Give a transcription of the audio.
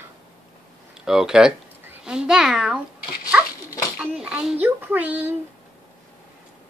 Okay. And now, up and Ukraine.